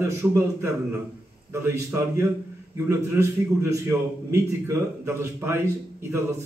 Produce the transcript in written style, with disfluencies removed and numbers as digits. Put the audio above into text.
Subalterna de la història i una transfiguració mítica de l'espai i de les.